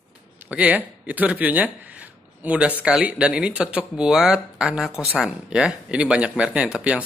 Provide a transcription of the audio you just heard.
Oke ya, itu reviewnya. Mudah sekali dan ini cocok buat anak kosan ya. Ini banyak mereknya, tapi yang